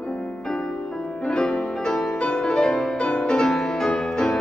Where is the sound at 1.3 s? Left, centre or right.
Centre.